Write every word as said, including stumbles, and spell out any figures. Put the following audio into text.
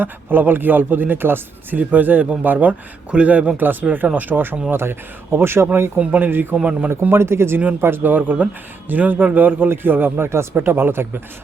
ফলাফল কি, অল্প দিনে ক্লাচ স্লিপ হয়ে যায় এবং বারবার খুলে যায় এবং ক্লাচ প্লেটটা নষ্ট হওয়ার সম্ভাবনা থাকে। অবশ্যই আপনাকে কোম্পানির রিকমেন্ড, মানে কোম্পানি থেকে জেনুইন পার্টস ব্যবহার করবেন। জেনুইন পার্টস ব্যবহার করলে কী হবে, আপনার ক্লাচ প্লেটটা ভালো থাকবে।